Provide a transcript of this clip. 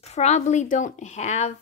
probably don't have.